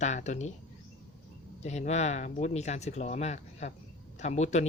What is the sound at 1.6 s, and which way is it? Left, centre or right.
A man's voice, left.